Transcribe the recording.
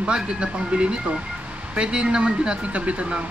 Budget na pangbili nito, pwede naman din natin kabitan ng